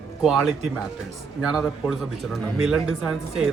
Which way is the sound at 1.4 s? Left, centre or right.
Centre.